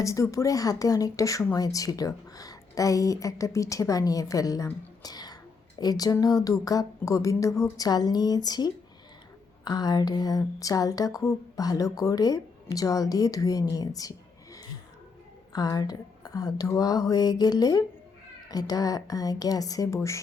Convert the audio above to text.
আজ দুপুরে হাতে অনেকটা সময় ছিল, তাই একটা পিঠে বানিয়ে ফেললাম। এর জন্য 2 কাপ গোবিন্দভোগ চাল নিয়েছি, আর চালটা খুব ভালো করে জল দিয়ে ধুয়ে নিয়েছি। আর ধোয়া হয়ে গেলে এটা গ্যাসে বসিয়ে।